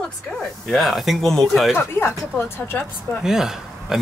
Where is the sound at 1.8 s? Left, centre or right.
Left.